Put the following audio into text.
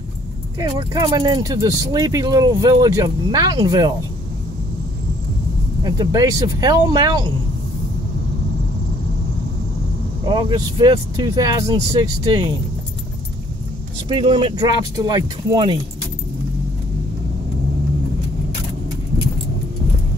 Okay, we're coming into the sleepy little village of Mountainville at the base of Hell Mountain. August 5th, 2016. Speed limit drops to like 20.